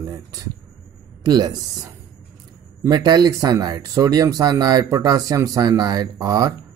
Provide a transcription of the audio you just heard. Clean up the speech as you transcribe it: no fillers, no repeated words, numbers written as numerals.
Plus metallic cyanide, sodium cyanide, potassium cyanide or